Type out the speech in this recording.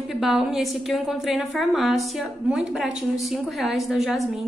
Lip Balm, esse aqui eu encontrei na farmácia, muito baratinho, R$ 5 da Jasmyne.